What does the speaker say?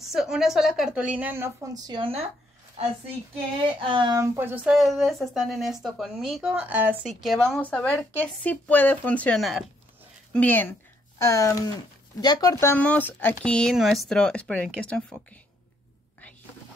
Una sola cartulina no funciona, así que pues ustedes están en esto conmigo, así que vamos a ver qué sí puede funcionar. Bien, ya cortamos aquí nuestro... Esperen, que esto enfoque. Ay.